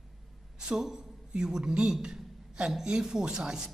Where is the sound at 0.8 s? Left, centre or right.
Centre.